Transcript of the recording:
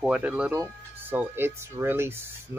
Poured a little, so it's really